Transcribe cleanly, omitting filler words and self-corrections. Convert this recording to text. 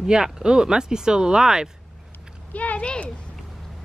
Yuck. Oh, it must be still alive. Yeah, it is.